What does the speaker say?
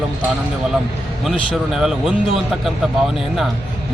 ತಾನೊಂದೇ ವಲಂ, ಮನುಷ್ಯರು ನಾವೆಲ್ಲ ಒಂದು ಅಂತಕ್ಕಂಥ ಭಾವನೆಯನ್ನು.